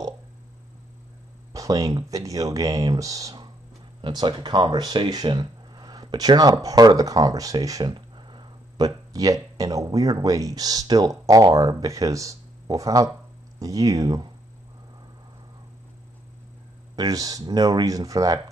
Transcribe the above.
Playing video games. It's like a conversation, but you're not a part of the conversation. But yet, in a weird way, you still are, because without you, there's no reason for that